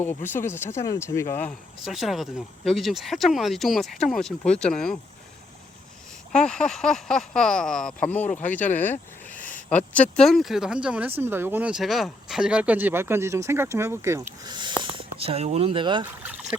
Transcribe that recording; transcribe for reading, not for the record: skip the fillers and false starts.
요거 물속에서 찾아내는 재미가 쏠쏠하거든요. 여기 지금 살짝만, 이쪽만 살짝만 지금 보였잖아요. 하하하하하. 밥 먹으러 가기 전에 어쨌든 그래도 한 점을 했습니다. 요거는 제가 가져갈 건지 말 건지 좀 생각 좀 해볼게요. 자, 요거는 내가.